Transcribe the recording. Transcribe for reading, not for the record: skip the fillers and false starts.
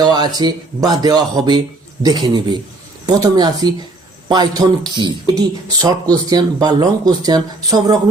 দেওয়া আছে বা দেওয়া হবে, দেখে নেবে। প্রথমে আসি পাইথন কি। এটি শর্ট কোশ্চেন বা লং কোশ্চেন সব রকম।